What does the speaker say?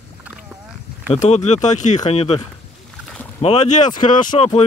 Это вот для таких они так. Молодец, хорошо плывет.